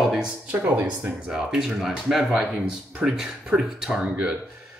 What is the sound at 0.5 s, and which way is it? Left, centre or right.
Speech, right.